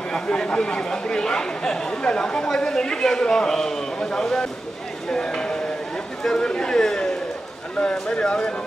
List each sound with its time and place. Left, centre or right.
0.1 s speech: centre